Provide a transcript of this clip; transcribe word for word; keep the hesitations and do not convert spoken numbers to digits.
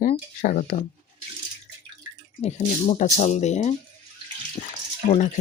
স্বাগতম। এখানে মোটা চাল দিয়ে বোনা।